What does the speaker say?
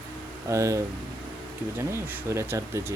কী জানি স্বৈরাচারদের যে।